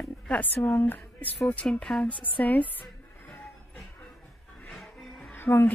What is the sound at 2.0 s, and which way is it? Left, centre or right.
Speech, left.